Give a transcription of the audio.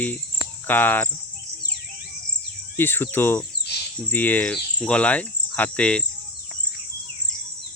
কার কি সুতো দিয়ে গলায়, হাতে।